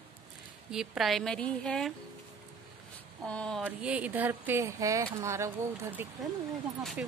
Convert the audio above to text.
ये प्राइमरी है और ये इधर पे है हमारा, वो उधर दिख रहा है ना, वो वहाँ पे।